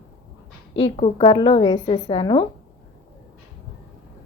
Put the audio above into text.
ఈ కుక్కర్లో వేసేసాను.